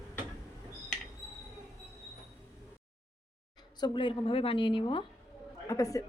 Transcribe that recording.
সবগুলো এরকমভাবে বানিয়ে নিব।